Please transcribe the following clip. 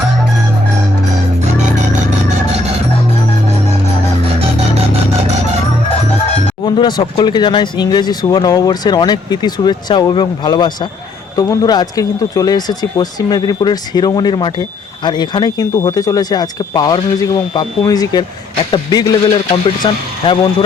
বন্ধুরা, সকলকে জানাই ইংরেজি শুভ নববর্ষের অনেক প্রীতি, শুভেচ্ছা এবং ভালোবাসা। তো বন্ধুরা, আজকে কিন্তু চলে এসেছি পশ্চিম মেদিনীপুরের শিরোমণির মাঠে। আর এখানে কিন্তু হতে চলেছে আজকে পাওয়ার মিউজিক এবং পাপ্পু মিউজিকের একটা বিগ লেভেলের কম্পিটিশান। হ্যাঁ বন্ধুরা।